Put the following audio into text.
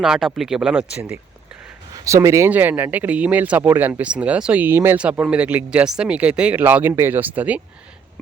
Not applicable అని వచ్చింది. So మీరు ఏం చేయండి అంటే ఇక్కడ ఈమెయిల్ సపోర్ట్ కనిపిస్తుంది కదా, సో ఈ ఈమెయిల్ సపోర్ట్ మీద క్లిక్ చేస్తే మీకైతే లాగిన్ పేజ్ వస్తుంది.